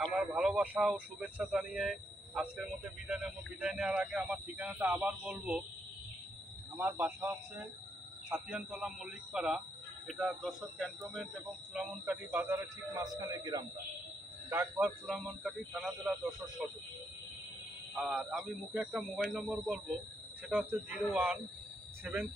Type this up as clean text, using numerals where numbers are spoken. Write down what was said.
আমার ভালোবাসা ও শুভেচ্ছা জানিয়ে আজকের মতো বিদায় নেব। বিদায় নেওয়ার আগে আমার ঠিকানাটা আবার বলবো। আমার বাসা হচ্ছে ছাতিয়ানতলা মল্লিকপাড়া। এটা যশোর ক্যান্টনমেন্ট এবং চূড়ামনকাঠি বাজারের ঠিক মাঝখানে গ্রামটা। ডাকঘর চূড়ামনকাঠি, থানা জেলা যশোর সদর। আর আমি মুখে একটা মোবাইল নম্বর বলবো, সেটা হচ্ছে 017।